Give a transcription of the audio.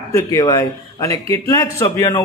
કહેવાય અને કેટલાક સભ્યનો.